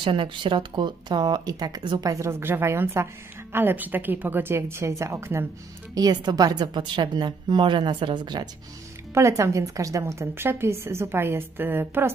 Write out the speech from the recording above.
Nasionek w środku, to i tak zupa jest rozgrzewająca, ale przy takiej pogodzie jak dzisiaj za oknem jest to bardzo potrzebne, może nas rozgrzać. Polecam więc każdemu ten przepis. Zupa jest prosta.